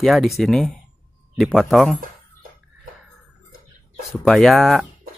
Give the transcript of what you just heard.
Ya, di sini dipotong supaya